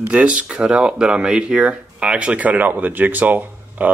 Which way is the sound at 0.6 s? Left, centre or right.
Centre.